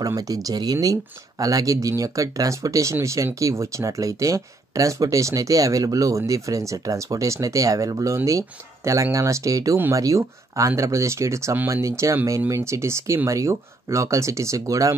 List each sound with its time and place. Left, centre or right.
0.0 s speech: right